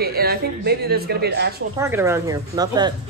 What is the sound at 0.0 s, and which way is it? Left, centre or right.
Speech, right.